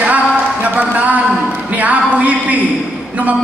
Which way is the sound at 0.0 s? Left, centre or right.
Right.